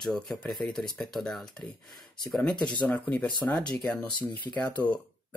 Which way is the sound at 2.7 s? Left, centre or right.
Centre.